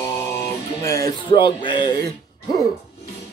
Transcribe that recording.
Command struck me.